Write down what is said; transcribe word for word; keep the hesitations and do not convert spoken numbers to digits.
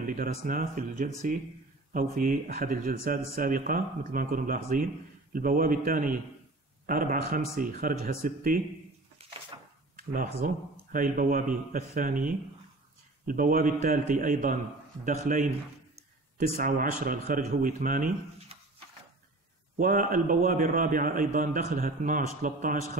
اللي درسناه في الجلسة أو في أحد الجلسات السابقة. مثل ما نكون ملاحظين البوابة الثانية أربعة خمسة خرجها ستة، لاحظوا هاي البوابة الثانية. البوابة الثالثة أيضا الدخلين تسعة وعشرة الخرج هو ثمانية. والبوابة الرابعة أيضا دخلها اثناش ثلاثة عشر.